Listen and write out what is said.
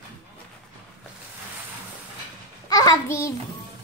I'll have these.